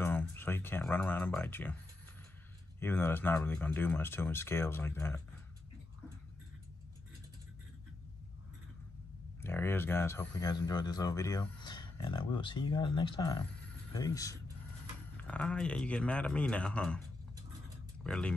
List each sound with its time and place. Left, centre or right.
0.0 s a sound: centre
2.8 s speech: centre
9.4 s a man's voice: centre
18.0 s a man's voice: centre